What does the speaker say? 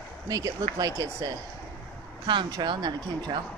Make it look like it's a contrail, not a chemtrail.